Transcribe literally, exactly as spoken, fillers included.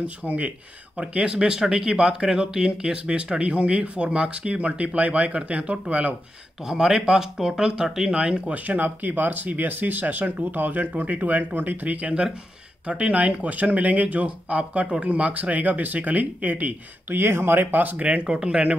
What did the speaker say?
होंगे। और case based study की बात करें तो तीन case based study होंगी, फोर मार्क्स की, मल्टीप्लाई बाय करते हैं तो ट्वेल्व। तो हमारे पास total thirty nine question आपकी बार C B S E session two thousand twenty two and twenty three के अंदर thirty nine question मिलेंगे, जो आपका टोटल मार्क्स रहेगा बेसिकली एटी। तो ये हमारे पास ग्रैंड टोटल रहने।